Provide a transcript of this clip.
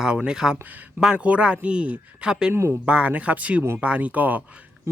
นะครับ บ้านโคราชนี่ถ้าเป็นหมู่บ้านนะครับ ชื่อหมู่บ้านนี่ก็